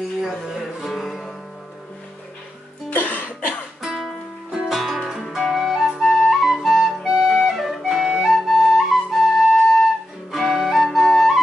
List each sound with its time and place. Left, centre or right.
0.6 s music: centre
2.9 s music: left
3.8 s music: centre
5.3 s flute: centre
7.1 s music: centre
7.5 s music: centre
7.9 s flute: centre